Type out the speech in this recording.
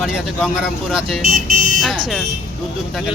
বাড়ি আছে, গঙ্গারামপুর আছে। আচ্ছা। দূর দূর থেকে।